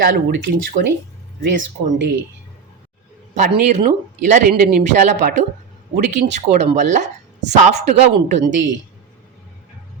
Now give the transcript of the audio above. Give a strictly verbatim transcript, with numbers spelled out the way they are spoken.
ఉడికించుకొని వేసుకోండి. పన్నీర్ను ఇలా రెండు నిమిషాల పాటు ఉడికించుకోవడం వల్ల సాఫ్ట్గా ఉంటుంది.